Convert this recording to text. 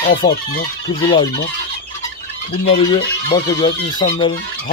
AFAD mı? Kızılay mı? Bunları bir bakacağız. İnsanların